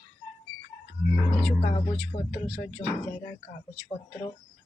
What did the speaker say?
কিছু কাগজপত্র, সব জমি জায়গার কাগজপত্র।